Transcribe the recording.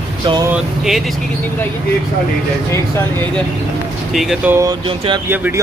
तो एज इसकी कितनी बताइए? 1 साल एज है। 1 साल एज है, ठीक है। तो जो से आप ये वीडियो।